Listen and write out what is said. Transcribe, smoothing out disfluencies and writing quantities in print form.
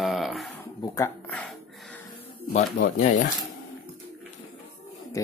Buka baut-bautnya ya. Oke.